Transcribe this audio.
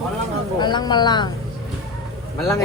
말랑말랑. 말랑.